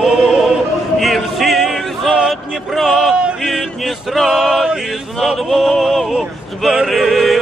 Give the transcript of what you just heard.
І всіх за Дніпра і Дністра, і з-над Бугу збери.